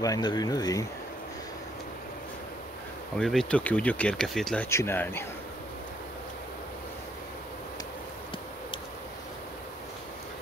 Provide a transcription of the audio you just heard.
Nevű növény, amivel egy tök jó gyökérkefét lehet csinálni.